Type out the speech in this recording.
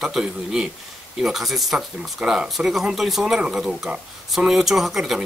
たというふうに今仮説立ててますから、それが本当にそうなるのかどうか、その予兆を図るため。